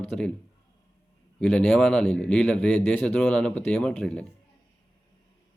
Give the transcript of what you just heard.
వీళ్ళని ఏమనాలి? వీళ్ళ దేశద్రోహులు అనకపోతే ఏమంటారు వీళ్ళని?